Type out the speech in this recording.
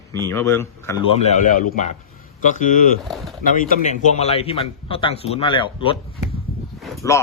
นี่มาเบิงคันรวมแล้วลูกหมาก ก็คือนำมีตำแหน่งพวงมาลัยที่มันเข้าตั้งศูนย์มาแล้วรถ รอบ